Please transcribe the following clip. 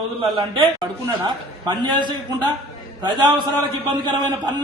రోజులలో అంటే పడుకున్నాడా? పని చేసకుండా ప్రజా అవసరాలకు ఇబ్బందికరమైన పనులు.